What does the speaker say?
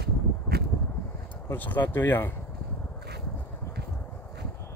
Hk'aw chi k'a tuˬ yaˇ.